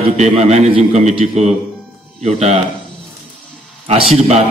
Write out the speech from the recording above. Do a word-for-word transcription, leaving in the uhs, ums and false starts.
रुपियाँमा म्यानेजिङ कमिटीको एउटा आशीर्वाद।